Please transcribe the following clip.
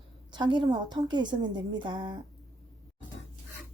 참기름하고 통깨 있으면 됩니다.